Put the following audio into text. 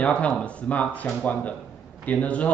你要看我们 SMART 相关的，点了之后。